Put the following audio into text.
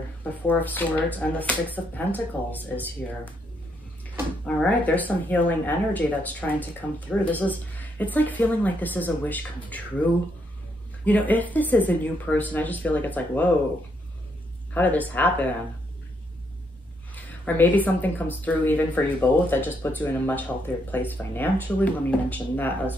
The Four of Swords and the Six of Pentacles is here. All right, there's some healing energy that's trying to come through. This is, it's like feeling like this is a wish come true. You know, if this is a new person, I just feel like it's like, whoa, how did this happen? Or maybe something comes through even for you both that just puts you in a much healthier place financially. Let me mention that as